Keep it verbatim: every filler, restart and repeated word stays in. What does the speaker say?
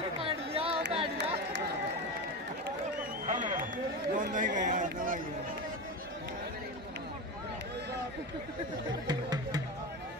पकड़ लिया, बैठ गया। दोनों ही गया।